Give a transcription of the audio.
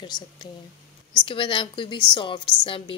कर सकते हैं। उसके बाद आप कोई भी सॉफ्ट सा।